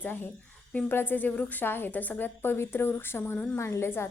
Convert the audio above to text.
आहे. पिंपळाचे जे वृक्ष आहे तर सगळ्यात पवित्र वृक्ष म्हणून मानले जातात.